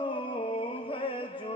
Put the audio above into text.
है।